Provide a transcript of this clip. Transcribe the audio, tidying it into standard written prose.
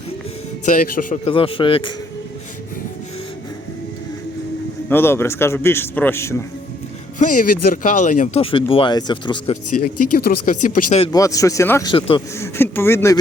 Це якщо що казав, що як. Ну добре, скажу більш спрощено. Ну і віддзеркаленням то, що відбувається в Трускавці. Як тільки в Трускавці почне відбуватися щось інакше, то відповідно і